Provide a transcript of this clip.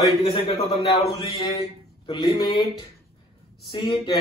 હવે ઇન્ટિગ્રેશન કરતા તમને આવડવું જોઈએ. તો limit c.